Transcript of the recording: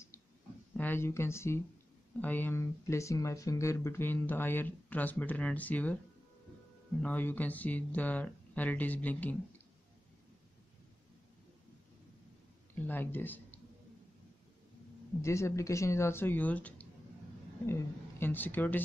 As you can see, I am placing my finger between the IR transmitter and receiver. Now you can see the LED is blinking like this. This application is also used in security.